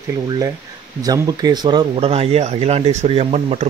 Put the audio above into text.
உள்ள ஜம்புகேஸ்வரர் உடனாகிய அகிலாண்டேஸ்வரி அம்மன் மற்றும்.